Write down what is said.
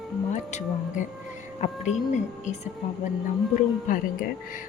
மாற்றுவாங்க அப்படின்னு ஏசப்பாவை நம்புகிறோம் பாருங்கள்.